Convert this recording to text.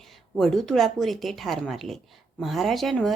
वढू तुळापूर येथे ठार मारले. महाराजांवर.